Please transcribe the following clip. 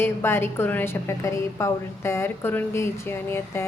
बारीक करून अशा प्रकारे ही पावडर तयार करून घ्यायची आणि तयार.